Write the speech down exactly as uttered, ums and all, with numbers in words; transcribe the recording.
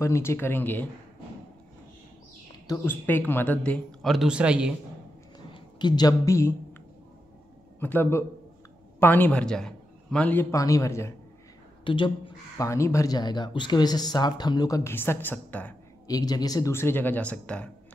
नीचे करेंगे तो उस पर एक मदद दे। और दूसरा ये कि जब भी मतलब पानी भर जाए, मान लीजिए पानी भर जाए, तो जब पानी भर जाएगा उसके वजह से शाफ्ट हम लोग का घिसक सकता है, एक जगह से दूसरे जगह जा सकता है।